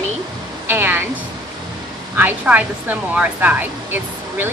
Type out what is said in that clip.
And I tried the Slim ORSI. It's really